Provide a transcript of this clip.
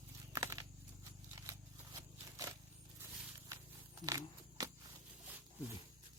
Sige.